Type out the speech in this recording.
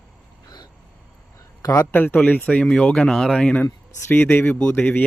காத்தல் தொழில் செய்யும் யோக நாராயணன், ஸ்ரீதேவி பூதேவி.